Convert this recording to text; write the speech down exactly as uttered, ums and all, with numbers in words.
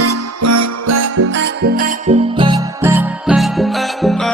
(no speech)